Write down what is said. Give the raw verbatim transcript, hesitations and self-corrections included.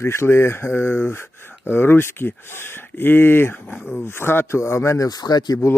Прийшли е, руські і в хату, а в мене в хаті було.